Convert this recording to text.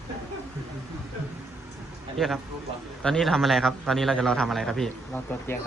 พี่ครับ ตอนนี้ทำอะไรครับ ตอนนี้เราทำอะไรครับพี่ เราตัวเตียง